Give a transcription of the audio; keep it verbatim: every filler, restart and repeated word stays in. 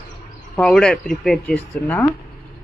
Powder prepare చేస్తున్నా.